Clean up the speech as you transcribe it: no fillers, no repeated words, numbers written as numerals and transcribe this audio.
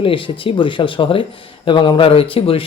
এসেছি বরিশাল শহরে এবং আমরা রয়েছি বরিশাল।